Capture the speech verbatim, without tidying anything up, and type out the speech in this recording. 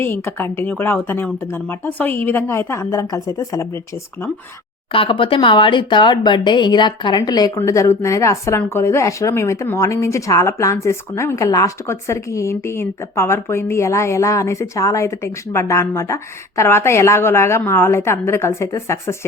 ఇంకా కంటిన్యూ కూడా అవుతూనే ఉంటుందన్నమాట. సో ఈ విధంగా అయితే అందరం కలిసి అయితే సెలబ్రేట్ చేసుకున్నాం. కాకపోతే మా వాడి థర్డ్ బర్త్డే ఇలా కరెంట్ లేకుండా జరుగుతుంది అనేది అస్సలు అనుకోలేదు. యాక్చువల్గా మేమైతే మార్నింగ్ నుంచి చాలా ప్లాన్స్ చేసుకున్నాం. ఇంకా లాస్ట్కి వచ్చేసరికి ఏంటి ఇంత పవర్ పోయింది, ఎలా ఎలా అనేసి చాలా అయితే టెన్షన్ పడ్డా అనమాట. తర్వాత ఎలాగోలాగా మా వాళ్ళైతే అందరూ కలిసి అయితే సక్సెస్.